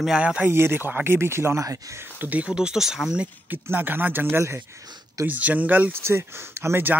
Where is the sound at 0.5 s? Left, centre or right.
Right.